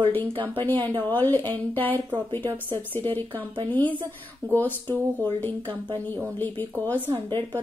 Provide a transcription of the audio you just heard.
Holding company, and all entire profit of subsidiary companies goes to holding company only, because 100%